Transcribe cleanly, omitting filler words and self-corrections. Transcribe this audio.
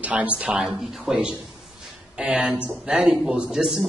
Times time equation. And that equals distance.